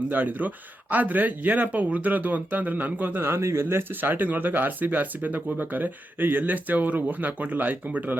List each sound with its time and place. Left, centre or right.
0.1 s speech: right